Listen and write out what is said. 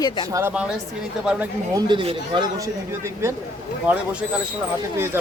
সারা বাংলাদেশ থেকে নিতে পারবেন একদম হোম ডেলিভারি। ঘরে বসে ভিডিও দেখবেন, ঘরে বসে কালেকশন হাতে পেয়ে যাবেন।